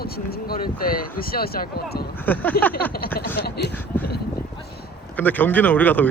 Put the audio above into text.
징징거릴 때 으쌰으쌰 할 것 같잖아. 근데 경기는 우리가 더.